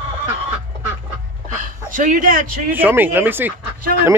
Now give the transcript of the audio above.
Show your dad. Show your dad. Show me. Let me see. Show him.